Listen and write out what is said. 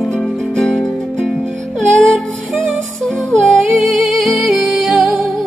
Let it pass away.